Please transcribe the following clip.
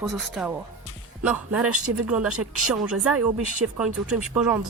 Pozostało. No, nareszcie wyglądasz jak książę. Zająłbyś się w końcu czymś porządnym.